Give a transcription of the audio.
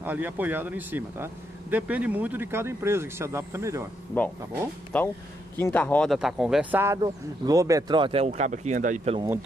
Ali apoiada ali em cima, tá? Depende muito de cada empresa que se adapta melhor. Bom, tá bom? Então, quinta roda tá conversado. Globetrotter é o cabo que anda aí pelo mundo.